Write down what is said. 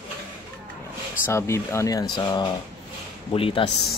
Sa ano yan, sa Bulitas.